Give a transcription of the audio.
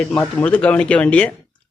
மாற்றும் பொழுது கவனிக்க வேண்டிய.